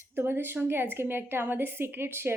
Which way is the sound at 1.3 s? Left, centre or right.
Right.